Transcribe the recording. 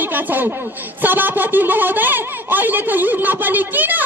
छौँ। सभापति महोदय, अहिलेको युगमा पनि किन?